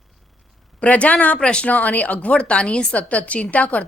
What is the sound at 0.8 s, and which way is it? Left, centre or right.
Speech, left.